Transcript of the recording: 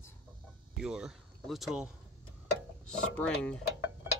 Your little spring.